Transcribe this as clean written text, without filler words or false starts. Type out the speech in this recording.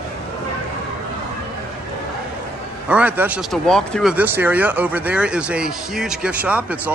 All right, that's just a walkthrough of this area. Over there is a huge gift shop. It's